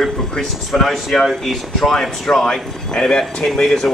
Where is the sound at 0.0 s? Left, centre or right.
Centre.